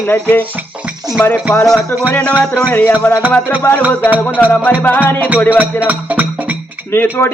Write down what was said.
అంటే మరి పాలు పట్టుకొని మాత్రం ఎవరంటే మాత్రం పాలు పోతారు మరి బాగా నీ తోడి వచ్చిన నీతోటి.